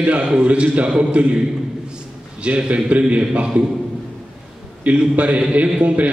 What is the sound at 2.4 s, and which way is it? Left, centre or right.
A man's voice, right.